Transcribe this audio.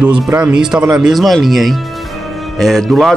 Pra mim estava na mesma linha, hein? Do lado.